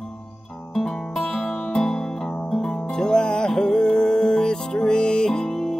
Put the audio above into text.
Till I hurry straight.